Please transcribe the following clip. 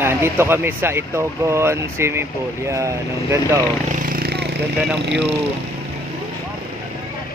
Dito kami sa Itogon Swimming Pool. Yan, ang ganda oh. Ganda ng view.